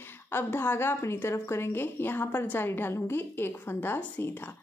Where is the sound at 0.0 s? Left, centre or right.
Left.